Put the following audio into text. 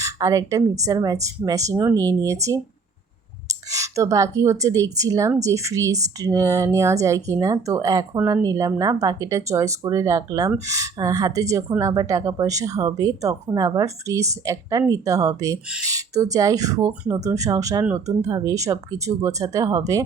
আর একটা মিক্সার মেশিনও নিয়ে নিয়েছি। তো বাকি হচ্ছে দেখছিলাম যে ফ্রিজ নেওয়া যায় কি না, তো এখন আর নিলাম না, বাকিটা চয়েস করে রাখলাম। হাতে যখন আবার টাকা পয়সা হবে তখন আবার ফ্রিজ একটা নিতে হবে। তো যাই হোক, নতুন সংসার নতুনভাবে সব কিছু গোছাতে হবে।